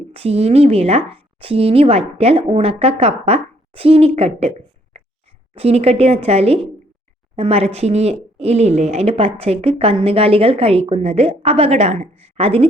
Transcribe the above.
ചീനിവിള, ചീനി വറ്റൽ, ഉണക്കക്കപ്പ, ചീനിക്കട്ട്. ചീനിക്കട്ടി എന്ന് വെച്ചാൽ മരച്ചീനിയിലില്ലേ, അതിന്റെ പച്ചയ്ക്ക് കന്നുകാലികൾ കഴിക്കുന്നത് അപകടമാണ്. അതിന്.